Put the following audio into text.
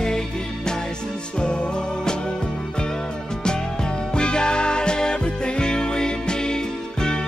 Take it nice and slow. We got everything we need.